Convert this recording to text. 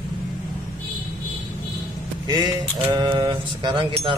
Oke, sekarang kita